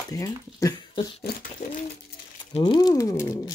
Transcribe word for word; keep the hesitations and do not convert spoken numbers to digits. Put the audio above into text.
There. Okay. Ooh.